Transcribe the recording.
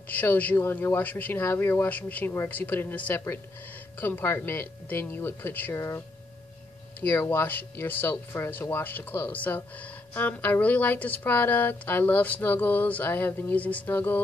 Shows you on your washing machine, however your washing machine works. You put it in a separate compartment, then you would put your soap for to wash the clothes. So I really like this product. I love Snuggles. I have been using Snuggle.